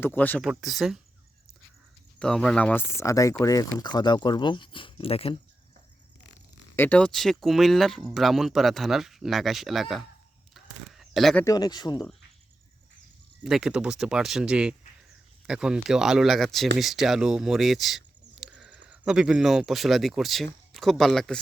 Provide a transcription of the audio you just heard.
তো কুয়াশা পড়তেছে। তো আমরা নামাজ আদায় করে এখন খাওয়া দাওয়া করব। দেখেন, এটা হচ্ছে কুমিল্লার ব্রাহ্মণপাড়া থানার নাগাইশ এলাকা। এলাকাটি অনেক সুন্দর, দেখে তো বুঝতে পারছেন যে এখন কেউ আলু লাগাচ্ছে, মিষ্টি আলু, মরিচ, বিভিন্ন ফসলাদি করছে। খুব ভালো লাগতেছে।